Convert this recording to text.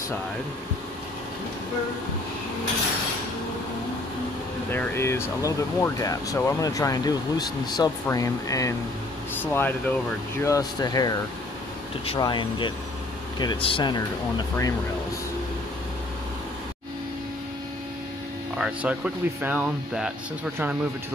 Side, there is a little bit more gap. So what I'm going to try and do is loosen the subframe and slide it over just a hair to try and get it centered on the frame rails. Alright, so I quickly found that since we're trying to move it to the